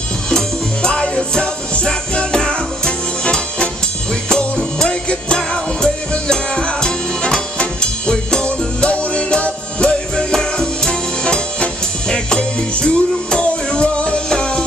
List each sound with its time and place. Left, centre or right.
0.8 s music: centre